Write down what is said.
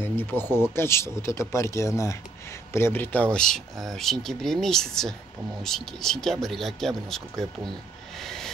Неплохого качества. Вот эта партия, она приобреталась в сентябре месяце, по-моему, сентябрь или октябрь, насколько я помню.